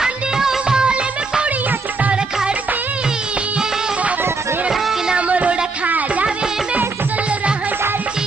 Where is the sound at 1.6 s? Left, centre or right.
Right.